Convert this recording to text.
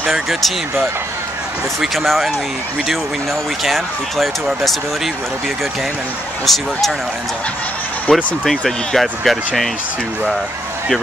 They're a good team, but if we come out and we do what we know we can, we play to our best ability, it'll be a good game, and we'll see what the turnout ends up. What are some things that you guys have got to change to get